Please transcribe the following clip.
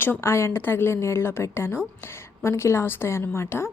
ఆ ఎండ తగిలే నీళ్ళలో పెట్టాను. మనకి ఇలా వస్తాయి అన్నమాట.